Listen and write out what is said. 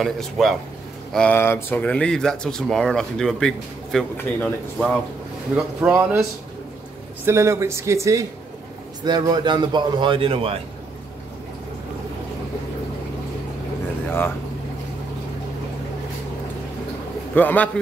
On it as well. So I'm going to leave that till tomorrow and I can do a big filter clean on it as well. We've got the piranhas, still a little bit skitty, so they're right down the bottom hiding away. There they are. But I'm happy.